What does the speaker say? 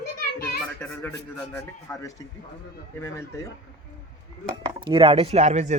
ఈరోజు మన terrace garden చూద్దాం రండి. హార్వెస్టింగ్కి ఏమేమి వెళ్తాయో. ఈ రాడిష్లు హార్వెస్ట్.